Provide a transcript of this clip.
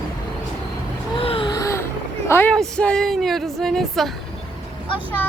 Ay, aşağıya iniyoruz Vanessa. Aşağı.